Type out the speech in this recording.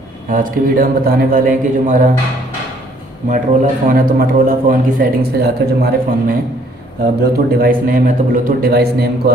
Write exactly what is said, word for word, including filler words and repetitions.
आज के वीडियो में बताने वाले हैं कि जो हमारा मोटोरोला फ़ोन है, तो मोटोरोला फ़ोन की सेटिंग्स पे जाकर जो हमारे फ़ोन में Bluetooth device name है, तो Bluetooth device name को।